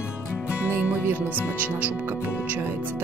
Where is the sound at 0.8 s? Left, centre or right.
Right.